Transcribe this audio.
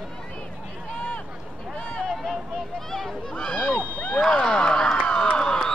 Hey, yeah.